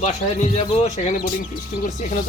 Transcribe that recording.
বাসায় নিয়ে যাব, সেখানে বোর্ডিং সিস্টেম করছি এখানে।